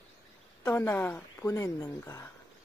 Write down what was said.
떠나 보냈는가.